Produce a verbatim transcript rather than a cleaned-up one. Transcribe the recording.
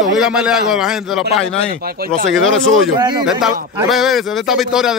Dígame algo a la gente de la página ahí, los seguidores suyos. De esta, ve, ve, de esta victoria.